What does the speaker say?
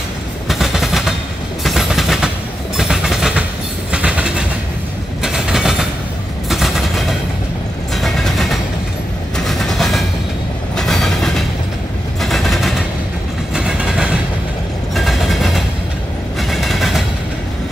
(no speech)